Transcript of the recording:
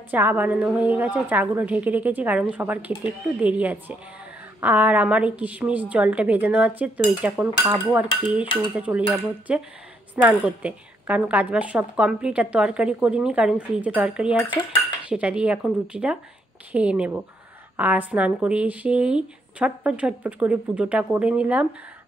চা বানানো হয়ে গেছে, চাগুলো ঢেকে রেখেছি কারণ সবার খেতে একটু দেরি আছে। আর আমার এই কিশমিশ জলটা ভেজানো আছে, তো এটা এখন খাবো আর খেয়ে সোজা চলে যাবো হচ্ছে স্নান করতে, কারণ কাজবাজ সব কমপ্লিট। আর তরকারি করিনি কারণ ফ্রিজে তরকারি আছে, সেটা দিয়ে এখন রুটিটা খেয়ে নেব। আর স্নান করে এসেই ঝটপট ঝটপট করে পুজোটা করে নিলাম।